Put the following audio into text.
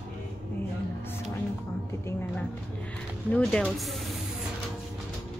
Ayan. So, ano pa? Titingnan natin. Noodles.